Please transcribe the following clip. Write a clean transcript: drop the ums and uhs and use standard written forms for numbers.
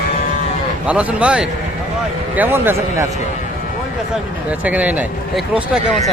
ভালো আছেন ভাই? কেমন বেচা কিনা আজকে? বেচা কিনাই নাই। এই ক্রসটা কেমন?